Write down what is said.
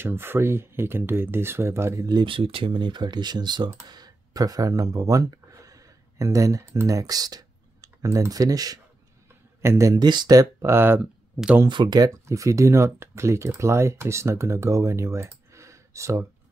Free, you can do it this way, but it leaves with too many partitions, so prefer number one, and then next, and then finish. And then this step, don't forget, if you do not click apply, it's not going to go anywhere. So.